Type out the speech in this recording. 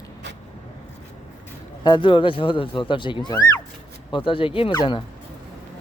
Ha dur orada fotoğraf çekeyim sana. Fotoğraf çekeyim mi sana?